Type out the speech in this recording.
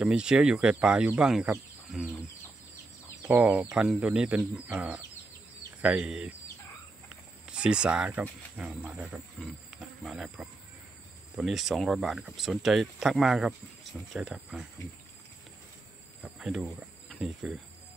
จะมีเชื้ออยู่ไก่ป่าอยู่บ้างครับ พ่อพันธุ์ตัวนี้เป็น ไก่ ศีสาครับมาแล้วครับ มาแล้วครับ ตัวนี้200 บาทครับสนใจทักมาครับสนใจทักมาครับ ครับให้ดูครับนี่คือ